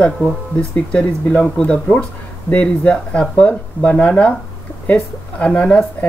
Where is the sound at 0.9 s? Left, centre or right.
Centre.